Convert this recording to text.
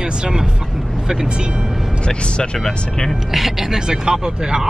Gonna sit on my fucking seat. It's like such a mess in here. And there's a cop up there.